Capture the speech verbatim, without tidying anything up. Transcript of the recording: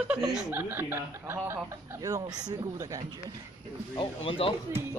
哎，我不是停啊。好好好，有种事故的感觉。好，我们走。